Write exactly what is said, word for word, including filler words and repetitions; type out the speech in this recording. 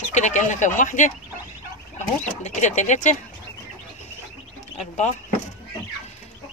شوف كده كأنها كام واحدة اهو، ده كده تلاتة أربعة.